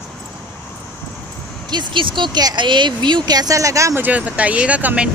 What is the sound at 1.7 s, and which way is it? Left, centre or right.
Speech, right.